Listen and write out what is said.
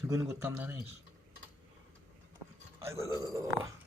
들고 있는 것도 땀나네. 아이고 아이고 아이고.